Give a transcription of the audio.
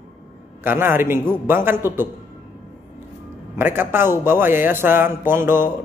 Karena hari Minggu bank kan tutup. Mereka tahu bahwa yayasan, pondok,